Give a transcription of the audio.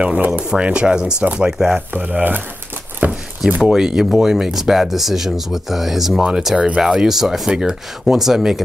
Don't know the franchise and stuff like that, but your boy makes bad decisions with his monetary value, so I figure once I make